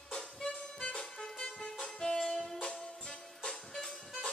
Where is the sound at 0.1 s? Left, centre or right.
Left.